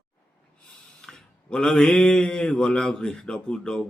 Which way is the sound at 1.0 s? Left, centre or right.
Centre.